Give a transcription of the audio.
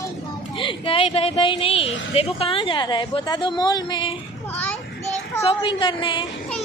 गाय bye bye नहीं। देबू कहाँ जा रहा है बता दो। मॉल में शॉपिंग करने।